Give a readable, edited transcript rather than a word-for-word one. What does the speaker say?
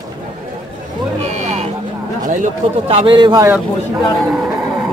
2.5 লক্ষ তো চাবে রে ভাই, আর বলছি।